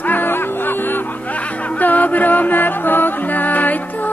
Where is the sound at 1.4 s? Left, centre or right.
Left.